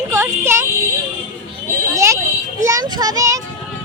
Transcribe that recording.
করছে, দেখলাম সবে।